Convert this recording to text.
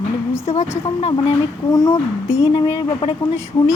মানে বুঝতে পারছো তোমরা? মানে আমি কোনো দিন আমি এর ব্যাপারে কোনো শুনি।